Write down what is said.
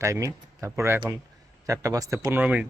Timing. তারপরে এখন 4টা বাজতে 15 মিনিট।